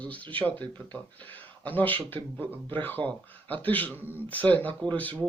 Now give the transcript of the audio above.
Зустрічати і питати: а на що ти брехав? А ти ж це на користь.